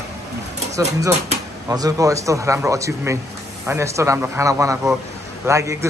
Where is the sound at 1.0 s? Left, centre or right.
Centre.